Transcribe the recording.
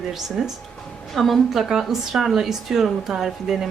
Ama mutlaka ısrarla istiyorum bu tarifi denemenizi.